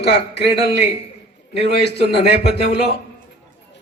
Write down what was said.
క్రీడల్ని నిర్వహిస్తున్న నేపథ్యంలో.